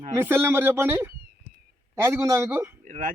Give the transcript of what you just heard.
మీ cell number చెప్పండి. యాదికుందా మీకు?